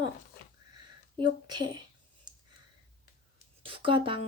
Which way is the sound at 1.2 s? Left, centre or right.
Centre.